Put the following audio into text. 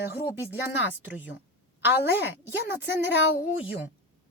Грубість для настрою. Але я на це не реагую.